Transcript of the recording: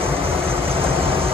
(no speech)